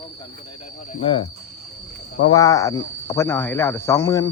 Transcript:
เออ เพราะว่าอันเพิ่นเอาให้แล้ว 20,000